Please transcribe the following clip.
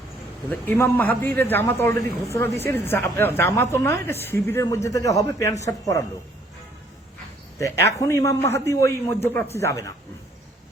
কিন্তু ইমাম মাহাদির জামাত অলরেডি ঘোষণা দিয়েছে, জামাতও না, এটা শিবিরের মধ্যে থেকে হবে, প্যান্ট শার্ট পরা লোক। তো এখন ইমাম মাহাদি ওই মধ্যপ্রাচ্যে যাবে না।